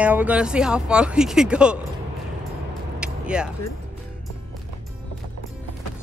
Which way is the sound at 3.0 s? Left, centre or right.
Centre.